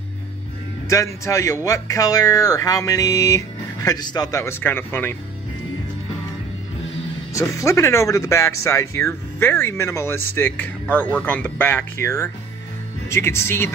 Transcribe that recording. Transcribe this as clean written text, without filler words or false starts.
Doesn't tell you what color or how many. I just thought that was kind of funny. So flipping it over to the back side here, very minimalistic artwork on the back here. But you can see